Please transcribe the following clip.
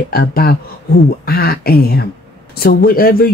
about who I am. So whatever